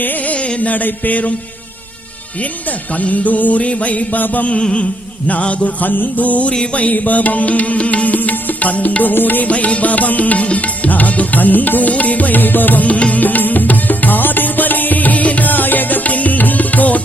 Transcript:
நடைபெறும் இந்த கந்தூரி வைபவம், நாகூர் கந்தூரி வைபவம், கந்தூரி வைபவம், நாகூர் கந்தூரி வைபவம். ஆதிர்வலி நாயகத்தின்.